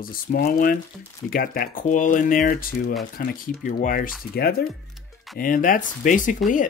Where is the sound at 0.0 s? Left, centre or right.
Left.